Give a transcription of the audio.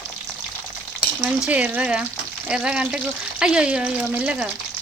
మంచిగా ఎర్రగా ఎర్రగా అంటే అయ్యో అయ్యో అయ్యో మెల్లగా.